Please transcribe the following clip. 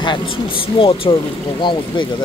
I had two small turtles, but one was bigger.